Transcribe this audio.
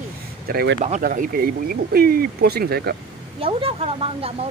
Cerewet banget kakak ini kayak ibu-ibu. Ih, pusing saya, Kak. Ya udah, kalau mau nggak mau.